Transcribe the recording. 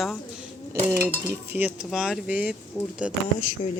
Bir fiyatı var ve burada da şöyle.